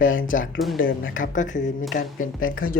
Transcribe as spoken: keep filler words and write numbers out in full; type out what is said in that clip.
ปลงจากรุ่นเดิมนะครับ ก็คือมีการเปลี่ยนแปลงเครื่องยนต์